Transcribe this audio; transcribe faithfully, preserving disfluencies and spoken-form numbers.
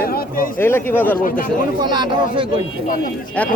এগুলা কি বাজার বলতেছে? আঠারোশো। এখন।